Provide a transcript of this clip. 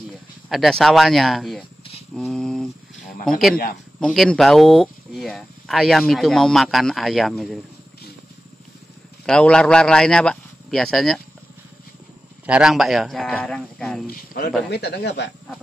Iya. Ada sawahnya. Iya. Mungkin bau ayam itu, mau makan ayam itu. Kalau ular-ular lainnya, Pak, biasanya jarang, Pak, ya? Jarang sekali. Kalau demit ada nggak, Pak? Apa?